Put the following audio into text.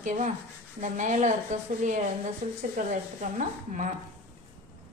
ஓகேவா? இந்த மேலே இருக்க சுழியை, இந்த சுழிச்சிருக்கிறத எடுத்துட்டோம்னா மா.